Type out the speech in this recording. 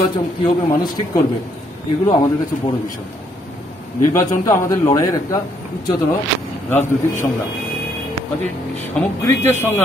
নির্বাচন কি হবে মানুষ ঠিক করবে, এগুলো আমাদের কাছে বড় বিষয়। নির্বাচনটা আমাদের লড়াইয়ের একটা উচ্চতর রাজনৈতিক সংগ্রাম। কাজে সামগ্রিক যে সংগ্রাম।